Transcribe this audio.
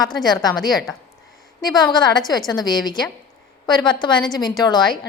മാത്രം ചേർത്താൽ മതി കേട്ടോ. ഇനിയിപ്പോൾ നമുക്കത് അടച്ച് വെച്ചൊന്ന് വേവിക്കാം. ഇപ്പോൾ ഒരു 10-15 മിനിറ്റോളമായി.